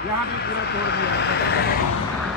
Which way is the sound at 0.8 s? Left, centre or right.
Left.